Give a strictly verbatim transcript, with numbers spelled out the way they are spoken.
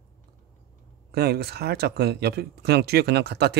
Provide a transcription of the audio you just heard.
그냥 이렇게 살짝 그 옆, 그냥 뒤에 그냥 갖다 대.